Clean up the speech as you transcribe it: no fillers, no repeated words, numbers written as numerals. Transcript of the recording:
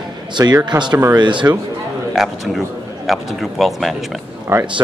So your customer is who? Appleton Group Wealth Management. All right, so